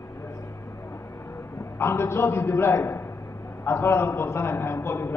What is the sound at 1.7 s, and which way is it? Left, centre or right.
A man's voice, left.